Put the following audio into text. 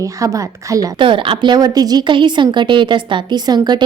हा भात खाल्ला तर आपल्यावरती जी काही संकटे येत असतात ती संकटे.